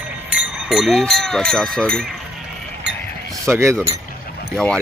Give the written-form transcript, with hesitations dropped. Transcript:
Police प्रशासन सगळेजण या वारी.